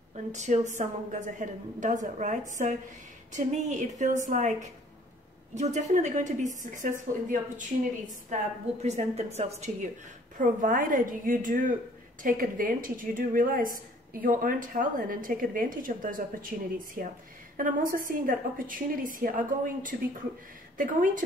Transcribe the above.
Until someone goes ahead and does it, right? So to me, it feels like you're definitely going to be successful in the opportunities that will present themselves to you, provided you do take advantage, you do realize your own talent and take advantage of those opportunities here. And I'm also seeing that opportunities here are going to be, they're going to